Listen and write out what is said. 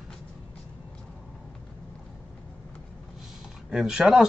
And shout outs